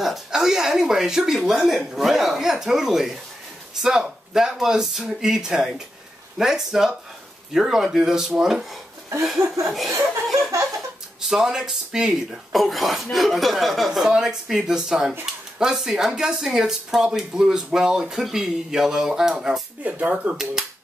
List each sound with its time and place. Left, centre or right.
0.0 s speech: centre
10.3 s a sound: right
11.1 s speech: centre
19.8 s speech: centre